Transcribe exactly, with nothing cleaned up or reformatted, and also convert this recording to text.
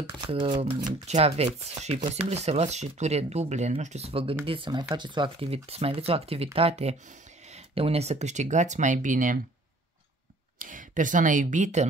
Ce aveți. Și e posibil să luați și ture duble, nu știu, să vă gândiți să mai faceți o activitate, să mai aveți o activitate de unde să câștigați mai bine. Persoana iubită.